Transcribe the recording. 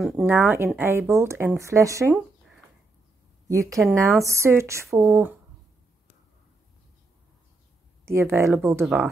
Now enabled and flashing. You can now search for the available device.